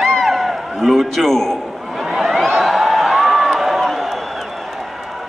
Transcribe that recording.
Locho.